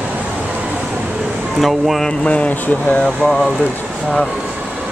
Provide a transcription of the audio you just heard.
No one man should have all this power.